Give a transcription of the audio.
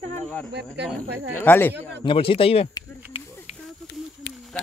Dale, una bolsita ahí, ve.